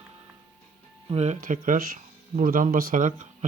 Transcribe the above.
Ve tekrar buradan basarak.